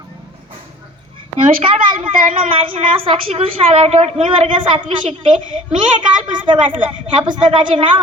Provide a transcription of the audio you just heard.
नमस्कार बालमित्रांनो, माझे नाव साक्षी कृष्णा राठोड. मी वर्ग सातवी शिकते. मी हे काल पुस्तक वाचलं. ह्या पुस्तकाचे नाव.